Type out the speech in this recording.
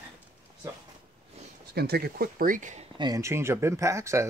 So, just going to take a quick break and change up impacts.